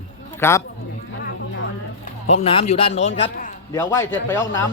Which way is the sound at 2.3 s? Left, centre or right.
Centre.